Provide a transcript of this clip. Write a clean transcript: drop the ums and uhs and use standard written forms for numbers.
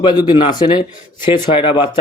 ভাই যদি না চেনে, সে 6টা বাচ্চা।